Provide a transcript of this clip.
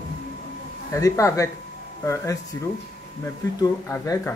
C'est-à-dire pas avec un stylo, mais plutôt avec